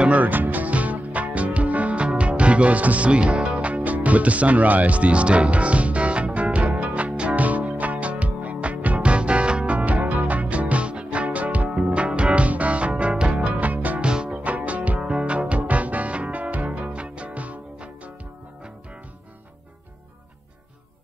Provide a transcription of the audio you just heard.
Emerges. He goes to sleep with the sunrise these days.